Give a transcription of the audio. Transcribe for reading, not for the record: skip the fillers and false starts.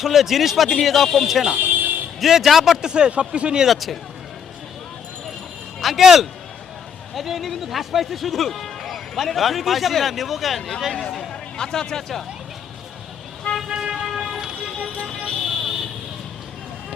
আসলে জিনিসপাতি নিয়ে যাওয়া কমছে না, যে যা পারতেছে সবকিছু নিয়ে যাচ্ছে। আঙ্কেল, এই যে ইনি কিন্তু ঘাস পাইছে শুধু, মানে এটা স্মৃতি হিসাবে। নেবো কেন, এটাই নিছি। আচ্ছা আচ্ছা আচ্ছা।